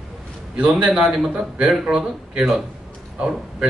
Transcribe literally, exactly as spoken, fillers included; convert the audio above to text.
ಇದೊಂದೇ ನಾನು ನಿಮ್ಮ ಹತ್ರ ಬೇಡ್ಕೊಳ್ಳೋದು, ಕೇಳೋದು. ಅವರು.